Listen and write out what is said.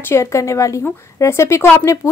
Share करने वाली हूँ। रेसिपी को आपने पूरा